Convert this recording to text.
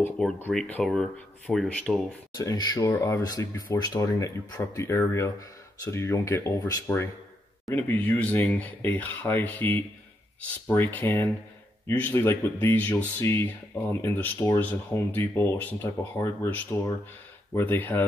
Or grate cover for your stove. To ensure, obviously, before starting that you prep the area so that you don't get overspray. We're going to be using a high heat spray can. Usually, like with these, you'll see in the stores in Home Depot or some type of hardware store where they have